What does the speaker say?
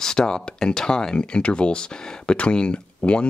stop, and time intervals between 1